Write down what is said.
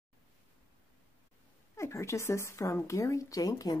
I purchased this from Gary Jenkins.